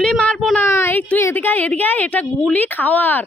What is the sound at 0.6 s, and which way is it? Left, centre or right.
A woman's voice, left.